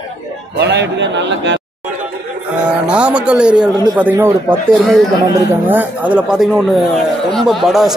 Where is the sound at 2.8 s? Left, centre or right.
Centre.